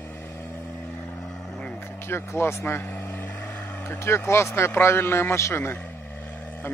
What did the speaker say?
Блин, какие классные правильные машины.